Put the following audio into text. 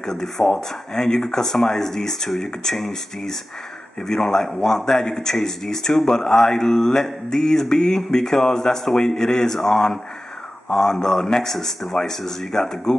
A default, and you could customize these two. You could change these if you don't want that. You could change these two, but I let these be because that's the way it is on the Nexus devices. You got the